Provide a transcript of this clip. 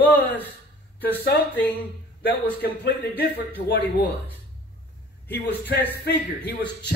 Was to something that was completely different to what he was. He was transfigured. He was